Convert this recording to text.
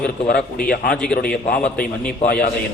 வரக்கூடிய ஹாஜிகளுடைய பாவத்தை மன்னிப்பாயாக.